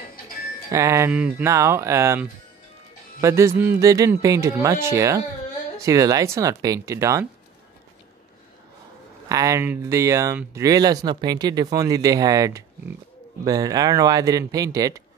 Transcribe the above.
And now, but this, they didn't paint it much here. See, the lights are not painted on. And the rear lights are not painted. If only they had, but I don't know why they didn't paint it.